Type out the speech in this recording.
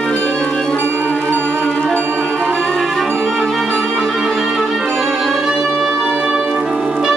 (no speech)